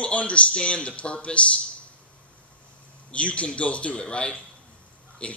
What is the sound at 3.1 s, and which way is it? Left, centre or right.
A man's voice, left.